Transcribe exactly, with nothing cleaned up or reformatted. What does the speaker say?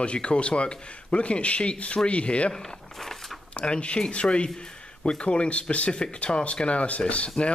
Coursework. We're looking at sheet three here, and sheet three we're calling specific task analysis. Now,